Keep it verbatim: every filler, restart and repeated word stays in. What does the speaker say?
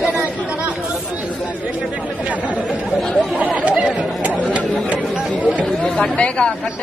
कटेगा।